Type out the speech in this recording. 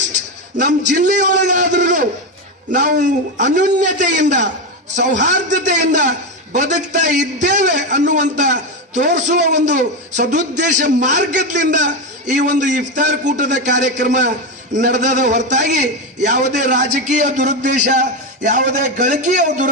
ನಮ್ಮ ಜಿಲ್ಲೆಯೊಳಗಾದ್ರೂ ನಾವು ಅನ್ಯೋನ್ಯತೆಯಿಂದ, ಸೌಹಾರ್ದತೆಯಿಂದ ಬದುಕ್ತಾ ಇದ್ದೇವೆ ಅನ್ನುವಂತ ತೋರಿಸುವ ಒಂದು ಸದುದ್ದೇಶ ಮಾರ್ಗದಿಂದ ಈ ಒಂದು ಇಫ್ತಾರ್ ಕೂಟದ ಕಾರ್ಯಕ್ರಮ ನಡೆದದ ಹೊರತಾಗಿ ಯಾವುದೇ ರಾಜಕೀಯ ದುರುದ್ದೇಶ, ಯಾವುದೇ ಗಳಿಕೆಯ.